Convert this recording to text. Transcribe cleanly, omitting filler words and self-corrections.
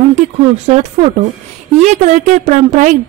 उनकी खूबसूरत फोटो। ये कलर के पारंपरिक।